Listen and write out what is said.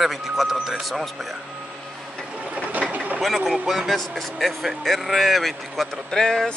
243. Vamos para allá. Bueno, como pueden ver, es FR 243.